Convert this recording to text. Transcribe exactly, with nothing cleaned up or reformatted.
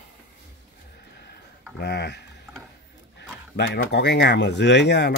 Này. Đây nó có cái ngàm ở dưới nhá.